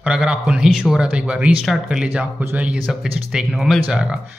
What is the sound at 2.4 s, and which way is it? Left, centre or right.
Speech, right.